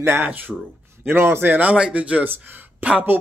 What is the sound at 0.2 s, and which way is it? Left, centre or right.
Speech, right.